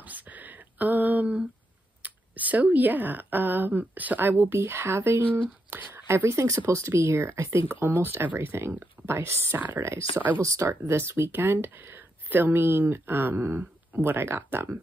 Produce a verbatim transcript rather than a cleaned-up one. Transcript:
Um, so yeah, um, so I will be having everything supposed to be here, I think almost everything, by Saturday. So I will start this weekend filming, um, what I got them.